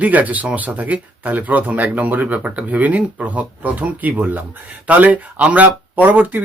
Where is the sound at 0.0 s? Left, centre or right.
Right.